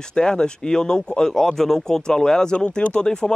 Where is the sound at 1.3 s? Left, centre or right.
Centre.